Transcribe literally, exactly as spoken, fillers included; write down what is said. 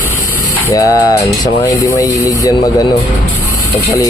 Yan, sa mga hindi mahilig dyan mag ano, magpali.